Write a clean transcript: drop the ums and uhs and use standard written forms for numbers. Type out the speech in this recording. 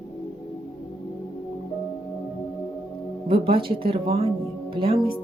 Ви бачите рвані, плямисті.